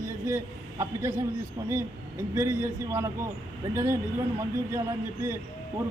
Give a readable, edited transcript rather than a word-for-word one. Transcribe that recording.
చేసి అప్లికేషన్లు తీసుకొని ఎంక్వైరీ చేసి వాళ్ళకు వెంటనే నిధులను మంజూరు చేయాలని చెప్పి.